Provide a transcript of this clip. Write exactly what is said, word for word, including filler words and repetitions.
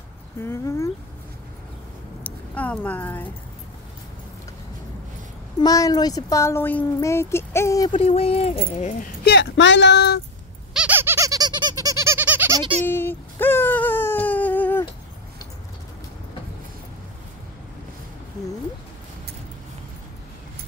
Hmm? Oh my. Milo is following Maggie everywhere. Here, Milo. Maggie, go. Hmm?